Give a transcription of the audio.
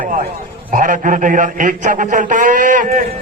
भारत विरुद्ध इराण, एक चाक उचलतोय.